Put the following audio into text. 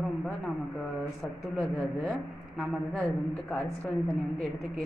ரொம்ப நமக்கு சத்துள்ளது அது. நம்ம வந்து அது வந்துட்டு அரிசி களைஞ்ச தண்ணி வந்து எடுத்து.